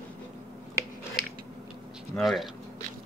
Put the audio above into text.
Okay.